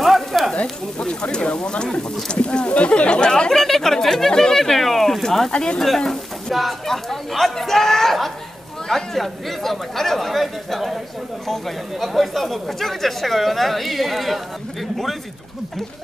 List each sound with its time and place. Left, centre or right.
0.0 s sizzle: centre
0.6 s speech: left; by 5.5 s centre
5.5 s speech: left
5.8 s speech: centre